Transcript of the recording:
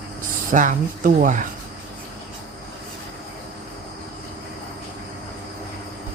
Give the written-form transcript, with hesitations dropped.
สามตัว